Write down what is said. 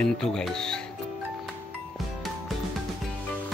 Ito guys.